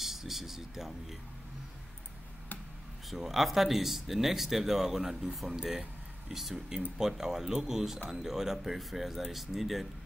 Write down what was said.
This is it down here. So after this, the next step that we're gonna do from there is to import our logos and the other peripherals that is needed.